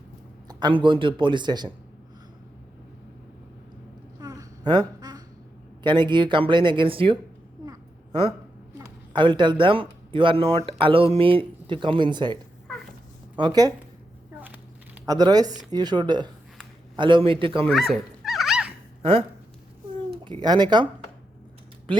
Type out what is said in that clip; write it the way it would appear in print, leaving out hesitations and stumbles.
I'm going to police station. Huh? Can I give complaint against you? No. Huh? No. I will tell them you are not allow me to come inside. Okay? No. Otherwise, you should allow me to come inside. Huh? Can I come?